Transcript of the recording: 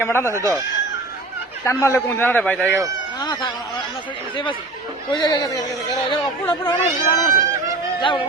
Camera আছে তো, টান মারলে কোন জানা রে ভাই, তাই। না না, থাক, আমরা সেফ আছি। ওই জায়গায় গেছে, গেছে, গেছে, গেছে, পুরো পুরো। যাও।